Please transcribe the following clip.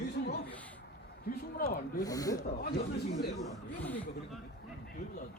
뒤 29 안 됐다. 아니, 안 됐는데. 일곱인가 그랬던데. 저희보다.